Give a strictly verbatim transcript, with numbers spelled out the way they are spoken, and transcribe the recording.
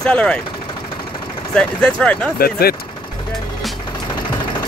Accelerate. So, that's right, no? That's it. Okay.